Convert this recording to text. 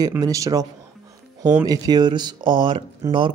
Minister of Home Affairs और।